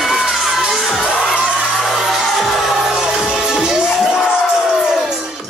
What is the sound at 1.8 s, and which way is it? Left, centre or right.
Music, centre.